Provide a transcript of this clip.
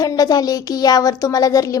थंड झाली की यावर तुम्हाला जर